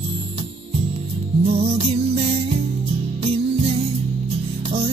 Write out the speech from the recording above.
목이 메이네.